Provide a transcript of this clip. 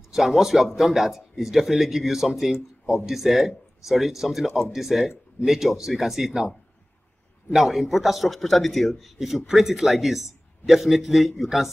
So and once you have done that, it's definitely give you something of this something of this nature. So you can see it now. Now in ProtaStructure, ProtaDetail, if you print it like this, definitely you can